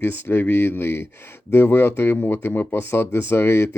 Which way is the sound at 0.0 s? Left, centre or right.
Left.